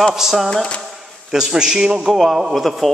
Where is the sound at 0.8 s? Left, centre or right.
Centre.